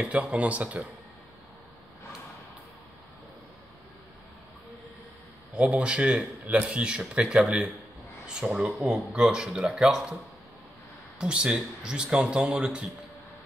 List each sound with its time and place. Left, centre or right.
0.0 s speech: centre
5.6 s speech: centre
11.1 s speech: centre